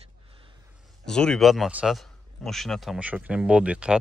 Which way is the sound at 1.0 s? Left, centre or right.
Centre.